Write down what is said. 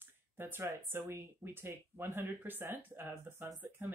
That's right. So we take 100% of the funds that come